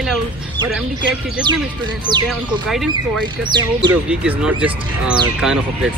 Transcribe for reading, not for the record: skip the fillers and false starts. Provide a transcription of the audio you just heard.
और MDCAT के जितने भी स्टूडेंट्स होते हैं, उनको गाइडेंस प्रोवाइड करते हैं वो। School of Geek is not just kind of a platform.